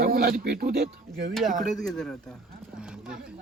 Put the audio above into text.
आधी पेटू देत. घेऊया. तिकडेच घे जरा आता.